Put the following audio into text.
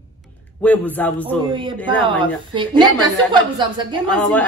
Weebuzaabuza. Oyo ye bba waffe. Nedda, si kwebuzaabuza, ge mazima.